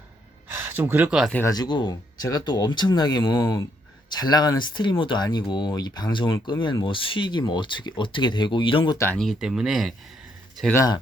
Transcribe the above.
좀 그럴 것 같아가지고 제가 또 엄청나게 뭐 잘 나가는 스트리머도 아니고 이 방송을 끄면 뭐 수익이 뭐 어떻게 어떻게 되고 이런 것도 아니기 때문에 제가.